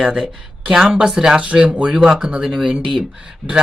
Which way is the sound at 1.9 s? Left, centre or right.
Centre.